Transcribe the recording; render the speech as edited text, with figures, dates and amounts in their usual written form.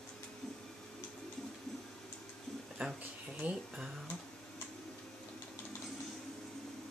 Okay.